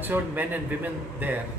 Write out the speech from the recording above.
Men and women there.